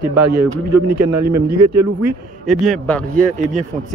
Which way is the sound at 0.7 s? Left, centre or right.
Right.